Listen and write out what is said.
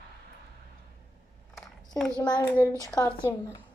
Şimdiki mermileri bir çıkartayım ben.